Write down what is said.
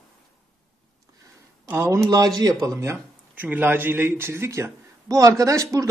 Aa, onu laci yapalım ya. Çünkü laci ile çizdik ya. Bu arkadaş burada.